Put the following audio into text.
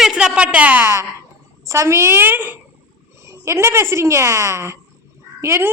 பேசுற அப்பாட்ட? சாமி, என்ன பேசுறீங்க? என்ன?